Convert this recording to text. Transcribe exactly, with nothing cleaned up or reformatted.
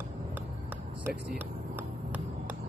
sixty.